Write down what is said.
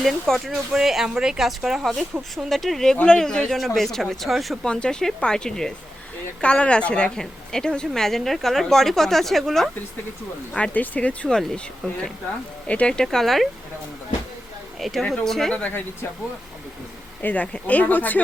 কটনের উপরে এমব্রয়ডারি কাজ করা হবে, খুব সুন্দর একটা রেগুলার ইউজের জন্য বেস্ট হবে। 650-এর party dress. Colour আছে দেখেন, এটা হচ্ছে ম্যাজেন্ডার কালার। বডি কত আছে এগুলো? 38 থেকে 44। 38 থেকে 44। ওকে, এটা একটা কালার। এটা হচ্ছে দেখাই দিচ্ছি আপু, এই দেখেন, এই হচ্ছে।